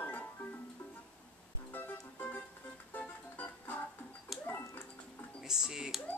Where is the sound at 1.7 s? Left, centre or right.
Left.